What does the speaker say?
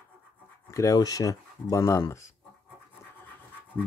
Kriaušė, bananas.